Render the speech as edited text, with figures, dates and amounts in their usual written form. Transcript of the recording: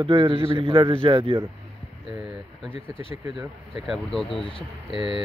Doyurucu bilgiler rica ediyorum. Öncelikle teşekkür ediyorum tekrar burada olduğunuz için.